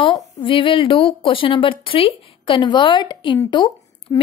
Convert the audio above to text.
We will do question number 3, convert into.